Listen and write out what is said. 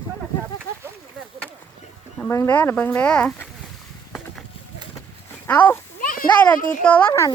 เบิ่งเด้อเบิ่งเด้อ เอาได้ละตีตัวว่าหัน